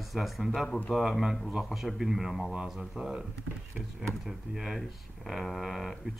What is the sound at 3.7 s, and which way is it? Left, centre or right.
Speech, centre.